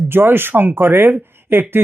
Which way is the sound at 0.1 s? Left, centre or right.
Right.